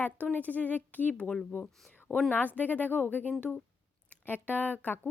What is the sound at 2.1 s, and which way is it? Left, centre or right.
Speech, centre.